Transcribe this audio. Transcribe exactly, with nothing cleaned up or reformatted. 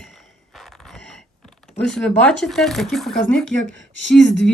Ось ви бачите такий показник, як шість.